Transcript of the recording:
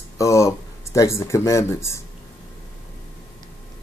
Statutes and Commandments.